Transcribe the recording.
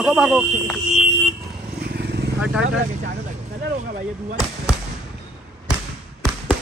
भागो भागो, हट हट हट। कलर होगा भाई ये धुआं।